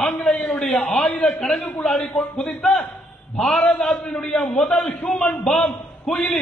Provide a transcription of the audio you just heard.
ஆங்கிலேயருடைய ஆயுத கடங்குக்குள்ளாடி குதித்த பாரதத்தினுடைய முதல் ஹியூமன் பாம் குயிலி.